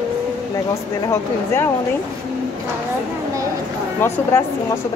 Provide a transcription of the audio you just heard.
O negócio dele é Hot Wheels. É aonde, hein? Mostra o bracinho, mostra o